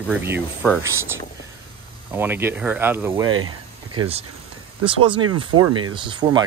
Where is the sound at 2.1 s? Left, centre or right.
Centre.